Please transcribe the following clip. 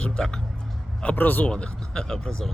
Так, образованных. Образованных.